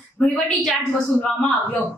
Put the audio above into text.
વહીવટી ચાર્જ વસૂલવામાં આવ્યો.